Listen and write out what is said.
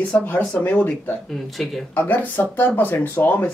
ये सब हर समय वो देखता है। ठीक है। अगर 70%, 100 में।